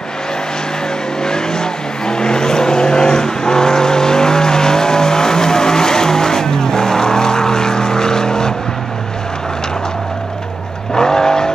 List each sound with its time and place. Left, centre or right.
1.2 s vehicle: left
11.0 s vehicle: left